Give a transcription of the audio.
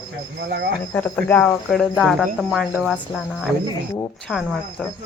आणि खरं तर गावाकडं दारात मांडव असला ना आणि खूप छान वाटतं.